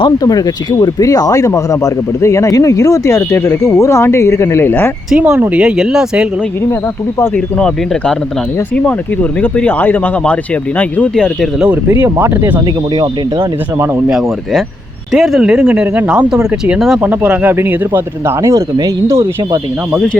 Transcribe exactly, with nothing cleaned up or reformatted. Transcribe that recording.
நாம் தமிழர் கட்சிக்கு ஒரு பெரிய ஆயுதமாக தான் பார்க்கப்படுது. ஏன்னா இன்னும் இருபத்தி ஆறு தேர்தலுக்கு ஒரு ஆண்டே இருக்க நிலையில சீமானுடைய எல்லா செயல்களும் இனிமே தான் துடிப்பாக இருக்கணும் அப்படின்ற காரணத்தினாலையும் சீமானுக்கு இது ஒரு மிகப்பெரிய ஆயுதமாக மாறுச்சு அப்படின்னா இருபத்தி ஆறு தேர்தலில் ஒரு பெரிய மாற்றத்தை சந்திக்க முடியும் அப்படின்றதான் நிதர்சனமான உண்மையாகவும் இருக்கு. தேர்தல் நெருங்க நெருங்க நாம் தமிழர் கட்சி என்னதான் பண்ண போறாங்க அப்படின்னு எதிர்பார்த்துட்டு இருந்த அனைவருக்குமே இந்த ஒரு விஷயம் பார்த்தீங்கன்னா மகிழ்ச்சி.